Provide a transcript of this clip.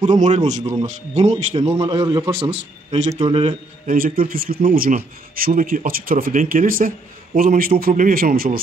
Bu da moral bozucu durumlar. Bunu işte normal ayarı yaparsanız enjektör püskürtme ucuna şuradaki açık tarafı denk gelirse o zaman işte o problemi yaşamamış olursunuz.